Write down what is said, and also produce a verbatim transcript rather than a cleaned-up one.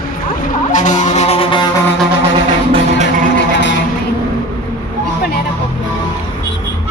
இப்போ நேராக போகணும்.